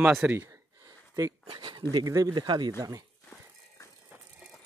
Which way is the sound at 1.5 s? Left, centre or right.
Right.